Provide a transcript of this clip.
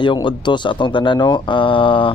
Yung udto sa atong tanan, no.